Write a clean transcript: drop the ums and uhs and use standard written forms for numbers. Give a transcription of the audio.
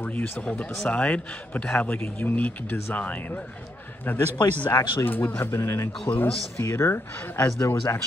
Were used to hold up a side, but to have like a unique design. Now this place is actually would have been an enclosed theater, as there was actually